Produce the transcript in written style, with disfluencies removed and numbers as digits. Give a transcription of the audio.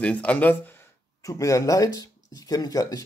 Sehen es anders. Tut mir dann leid, ich kenne mich halt nicht.